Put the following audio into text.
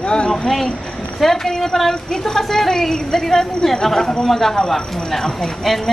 Okay. Sir, kanina pa namin. Dito ka, sir. Eh. Dali natin yan. Ako po maghahawak muna. Okay. And